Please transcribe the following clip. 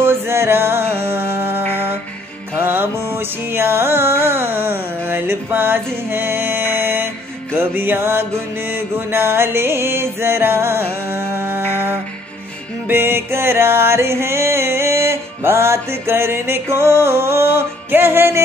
जरा, खामोशियाँ अल्फाज हैं, कभी गुनगुना ले जरा। बेकरार है बात करने को, कहने।